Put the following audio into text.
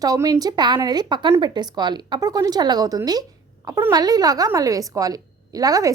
Stove నుంచి pan అనేది పక్కన పెట్టేసుకోవాలి. అప్పుడు కొంచెం చల్లగా అవుతుంది. అప్పుడు మళ్ళీ ఇలాగా మళ్ళీ వేసుకోవాలి. ఇలాగా.